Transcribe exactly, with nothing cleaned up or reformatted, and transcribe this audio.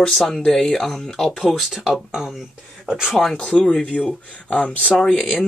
Sunday, um, I'll post a, um, a Tron Clue review. Um, sorry, in